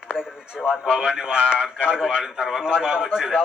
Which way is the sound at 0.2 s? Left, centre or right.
Centre.